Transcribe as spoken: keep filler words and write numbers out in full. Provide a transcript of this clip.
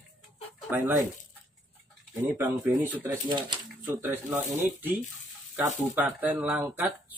Lain-lain. Ini Bang Beni Sutresnya Sutresno ini di Kabupaten Langkat.